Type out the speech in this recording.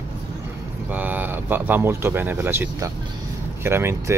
Va molto bene per la città. Chiaramente.